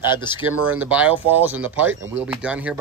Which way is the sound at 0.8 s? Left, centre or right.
Centre.